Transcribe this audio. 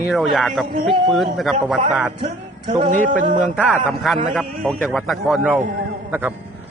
นี้เราอยากกับพลิกฟื้นนะครับประวัติศาสตร์ ตรงนี้เป็นเมืองท่าสำคัญนะครับของจังหวัดนครเรานะครับ